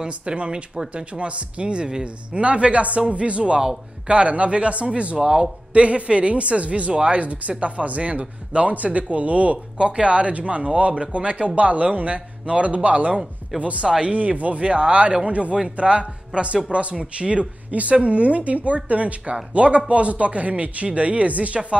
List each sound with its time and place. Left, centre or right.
0.0 s speech: right
0.9 s speech: right
5.2 s a man's voice: right
5.7 s speech: right
9.8 s a man's voice: right
17.0 s speech: right
17.6 s speech: right